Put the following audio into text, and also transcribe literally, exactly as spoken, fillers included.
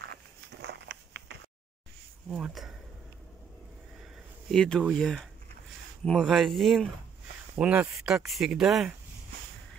Вот. Иду я в магазин. У нас, как всегда,